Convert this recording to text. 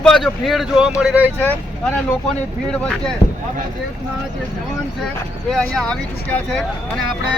ખૂબ જ ભીડ જોવા મળી રહી છે અને લોકોની ભીડ વચ્ચે આપણા દેશના જે જવાન છે એ અહીંયા આવી ચૂક્યા છે અને આપણે.